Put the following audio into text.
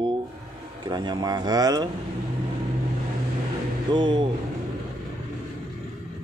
Kiranya mahal. Itu.